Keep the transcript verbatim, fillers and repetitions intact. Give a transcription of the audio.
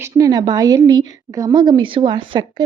ಕೃಷ್ಣನ ಬಾಯಲ್ಲಿ ಘಮಘಮಿಸುವ ಸಕ್ಕರೆ.